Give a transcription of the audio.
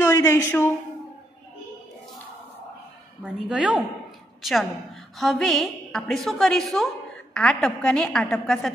દોરી દઈશું. બની ગયું. ચલો, હવે આપણે શું કરીશું? આ ટપકાને આ ટપકા સાથે.